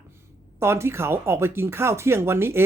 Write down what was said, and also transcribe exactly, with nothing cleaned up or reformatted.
ตอนที่เขาออกไปกินข้าวเที่ยงวันนี้เอง